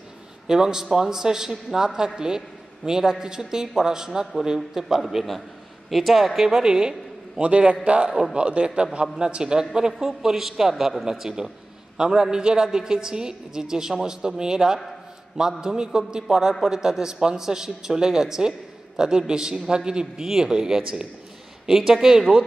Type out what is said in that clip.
এবং স্পন্সরশিপ না থাকলে মেয়েরা কিছুতেই পড়াশোনা করে উঠতে পারবে না। এটা একেবারে ওদের একটা ভাবনা ছিল, একবারে খুব পরিষ্কার ধারণা ছিল। আমরা নিজেরা দেখেছি যে যে সমস্ত মেয়েরা মাধ্যমিক অবধি পড়ার পরে তাদের স্পন্সরশিপ চলে গেছে, তাদের বেশিরভাগেরই বিয়ে হয়ে গেছে। এইটাকে রোধ।